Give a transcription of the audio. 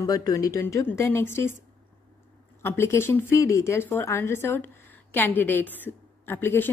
2022. Then next is application fee details for unreserved candidates. Application.